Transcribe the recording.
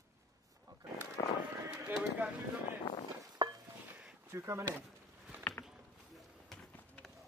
Okay. Okay, we got two coming in. Two coming in.